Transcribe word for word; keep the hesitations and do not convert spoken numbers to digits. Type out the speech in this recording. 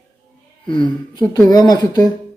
ம், சுற்று, வேகமாக சுற்று.